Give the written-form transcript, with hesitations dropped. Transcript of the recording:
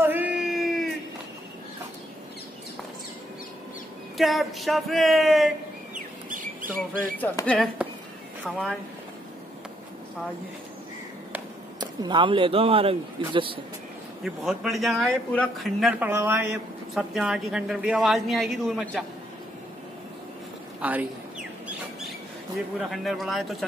Cap Shafiq. तो फिर चलते हैं हमारे आगे। नाम ले दो हमारा भी इज्जत से। ये बहुत बड़ी जगह है, ये पूरा खंडर पड़ा हुआ है, ये सब जगह की खंडर पड़ी, आवाज नहीं आएगी, दूर मत जा। आ रही है। ये पूरा खंडर पड़ा है। तो।